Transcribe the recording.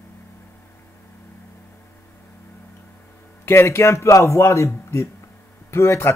Quelqu'un peut avoir peut être.